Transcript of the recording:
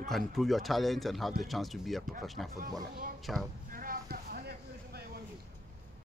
You can improve your talent and have the chance to be a professional footballer. Ciao.